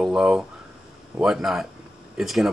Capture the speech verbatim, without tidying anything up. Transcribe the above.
Low, whatnot. It's gonna